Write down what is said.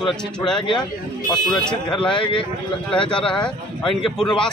सुरक्षित छुड़ाया गया और सुरक्षित घर लाया जा रहा है और इनके पुनर्वास।